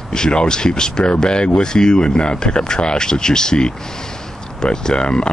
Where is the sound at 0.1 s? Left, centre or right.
Left.